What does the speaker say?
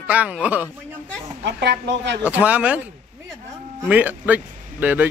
តាំង អត់ប្រាប់លោកថា អាត្មាមែនមានដូច។